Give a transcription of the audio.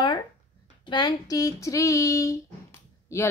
23.